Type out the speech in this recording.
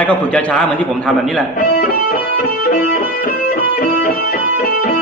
ก็ฝึกช้าๆเหมือนที่ผมทำแบบนี้แหละ